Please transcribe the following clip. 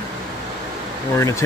We're going to